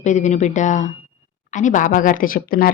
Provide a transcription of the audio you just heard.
చెప్పేది విను బిడ్డా అని బాబాగారితో చెప్తున్నారు.